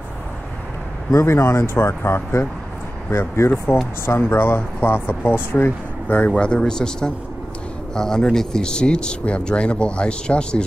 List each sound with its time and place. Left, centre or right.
1.1 s speech: left; by 10.6 s centre